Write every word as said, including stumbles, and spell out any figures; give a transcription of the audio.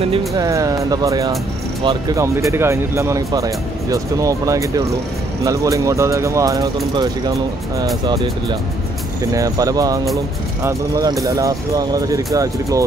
എന്താ പറയുക, work complete ആയിട്ട് കഴിഞ്ഞിട്ടില്ല എന്ന് വേണമെങ്കിൽ പറയാം. ജസ്റ്റ് ഒന്ന് ഓപ്പൺ ആക്കിയിട്ടേ ഉള്ളൂ. എന്നാൽ പോലും ഇങ്ങോട്ടേക്ക് വാഹനങ്ങൾക്കൊന്നും പ്രവേശിക്കാനൊന്നും സാധിച്ചിട്ടില്ല. പിന്നെ പല ഭാഗങ്ങളും അപ്പോൾ നമ്മൾ കണ്ടില്ല, ലാസ്റ്റ് ഭാഗങ്ങളൊക്കെ ശരിക്കും ആക്ച്വലി ക്ലോസ്.